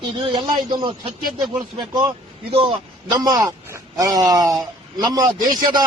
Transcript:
ಇದು ಎಲ್ಲ ಇದನ್ನು ಸ್ವಚ್ಛತೆಗೊಳಿಸಬೇಕು. ಇದು ನಮ್ಮ ದೇಶದ.